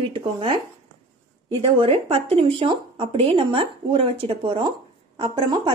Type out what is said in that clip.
விட்டுக்கோங்க. இதை ஒரு 10 நிமிஷம் அப்படியே நம்ம ஊற வச்சிட போகிறோம். அப்புறமா.